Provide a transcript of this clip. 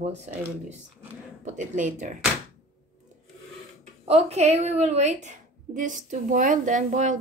So I will use put it later. Okay, we will wait this to boil, then boil.